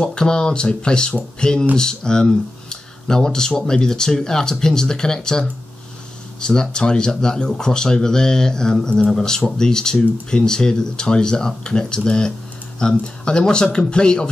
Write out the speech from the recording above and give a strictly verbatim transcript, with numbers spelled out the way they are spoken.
Command, so place swap pins. Um, now I want to swap maybe the two outer pins of the connector, so that tidies up that little crossover there, um, and then I'm gonna swap these two pins here that tidies that up connector there. Um, and then once I'm complete, obviously